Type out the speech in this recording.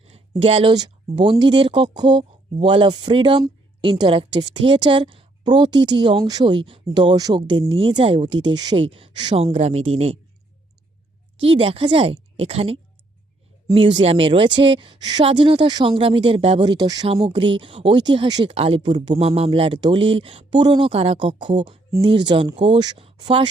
গ্যালোজ, বন্দীদের কক্ষ, Wall of Freedom, interactive theatre, প্রতিটি অংশই দর্শকদের নিয়ে যায় অতীতের সেই সংগ্রামী দিনে। কি দেখা যায় এখানে? মিউজিয়ামে রয়েছে স্বাধীনতা সংগ্রামীদের ব্যবহৃত সামগ্রী, ঐতিহাসিক আলিপুর বোমা মামলার দলিল, পুরনো কারাকক্ষ, নির্জন কোষ, ফাঁসি।